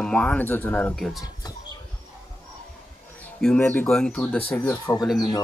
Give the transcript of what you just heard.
ମହାନ ଯୋଜନା ରଖିଅଛି। You may be going through the severe problem in your